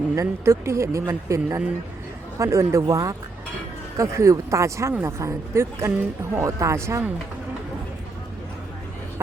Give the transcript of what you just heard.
นั่นตึกที่เห็นนี่มันเป็นอันเพิ่นเอิ้น The Waag ก็คือตาชั่งนะคะ ตึกอันหอตาชั่ง